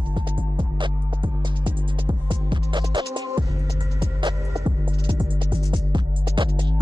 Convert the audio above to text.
(no speech)